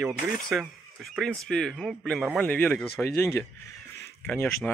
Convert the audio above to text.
Вот грипсы. То есть, в принципе, ну, блин, нормальный велик за свои деньги. Конечно.